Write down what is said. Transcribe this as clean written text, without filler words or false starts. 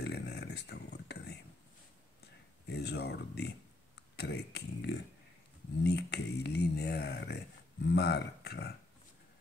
Delle nere stavolta, dai. Esordi, trekking, Nikkei lineare, marca.